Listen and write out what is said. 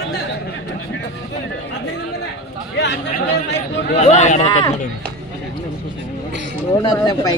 ನೋಡತ್ತಪ್ಪ.